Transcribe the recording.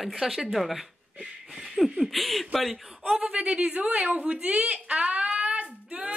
Une cracher dedans là. Bon allez, on vous fait des bisous et on vous dit à demain.